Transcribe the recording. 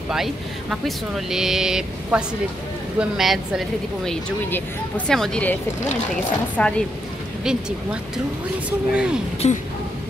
Dubai, ma qui sono quasi le 2:30, le 3 di pomeriggio, quindi possiamo dire effettivamente che siamo stati 24 ore su un aereo.